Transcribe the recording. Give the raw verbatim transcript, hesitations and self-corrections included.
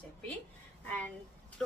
చెప్పి. అండ్.